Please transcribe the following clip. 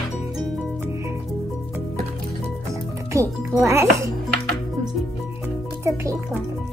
The pink one. It's a pink one.